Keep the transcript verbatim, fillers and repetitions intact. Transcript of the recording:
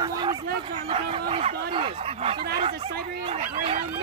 Long his legs are, look how long his body is. So that is a Siberian and a Greyhound.